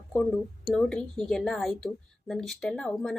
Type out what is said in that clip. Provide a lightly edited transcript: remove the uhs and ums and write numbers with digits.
ಕೊಂಡು, ನೋಡ್ರಿ ಹೀಗೆಲ್ಲ ಆಯಿತು, ನನಗಿಷ್ಟೆಲ್ಲ ಅವಮಾನ.